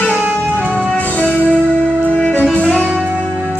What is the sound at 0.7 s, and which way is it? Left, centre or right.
Music, left.